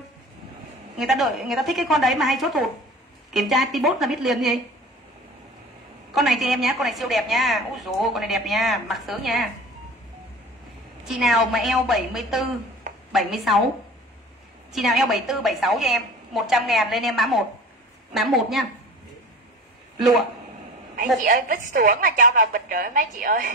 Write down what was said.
Người ta đợi, người ta thích cái con đấy mà hay chốt hụt. Kiểm tra Tibot là biết liền gì. Con này cho em nhá, con này siêu đẹp nha. Úi dồi, con này đẹp nha, mặc sướng nha. Chị nào mà eo 74, 76. Chị nào eo 74, 76 cho em, 100 ngàn lên em mã 1. Mã 1 nha. Lụa. Mấy chị ơi, vứt xuống là cho vào bịch rồi mấy chị ơi.